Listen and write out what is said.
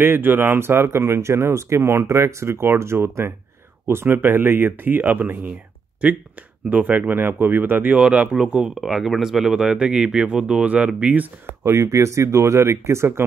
जो Ramsar convention है उसके मॉन्ट्रैक्स रिकॉर्ड जो होते हैं उसमें पहले ये थी, अब नहीं है। ठीक, दो फैक्ट मैंने आपको अभी बता दिया। और आप लोग को आगे बढ़ने से पहले बताया था कि EPFO 2020 और UPSC 2021 का